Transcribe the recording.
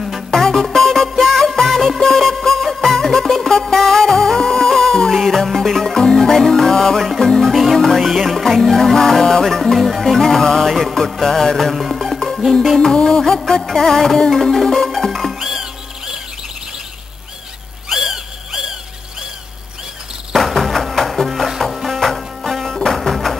തടിത്തടച്ചാൽ താനെ തുറക്കും തങ്കത്തിൻ കൊട്ടാരം. കുളിരമ്പിളി കൊമ്പനും ആവണി തുമ്പിയും മയ്യണി കണ്ണുമായി കാവൽ നിൽക്കണ മായക്കൊട്ടാരം. എന്റെ മോഹക്കൊട്ടാരം.